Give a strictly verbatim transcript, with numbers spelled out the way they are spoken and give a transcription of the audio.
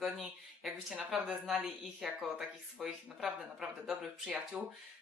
Tygodni, jakbyście naprawdę znali ich jako takich swoich naprawdę, naprawdę dobrych przyjaciół.